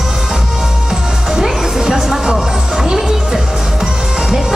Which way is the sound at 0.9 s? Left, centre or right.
Centre.